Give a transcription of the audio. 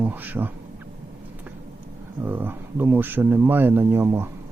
Думав, що немає на ньому.